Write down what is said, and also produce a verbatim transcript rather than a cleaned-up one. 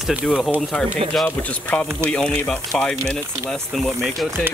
To do a whole entire paint job, which is probably only about five minutes less than what Maaco takes.